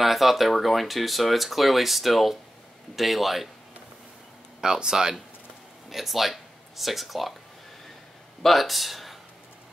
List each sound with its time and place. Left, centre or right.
0.0 s speech: centre
4.6 s speech: centre
5.9 s speech: centre
8.4 s speech: centre